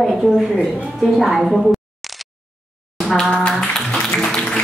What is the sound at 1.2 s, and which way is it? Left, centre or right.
Speech, centre.